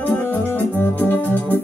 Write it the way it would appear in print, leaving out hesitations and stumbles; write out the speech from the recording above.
(no speech)